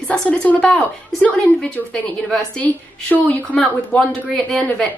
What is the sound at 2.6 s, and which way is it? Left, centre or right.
A woman's voice, left.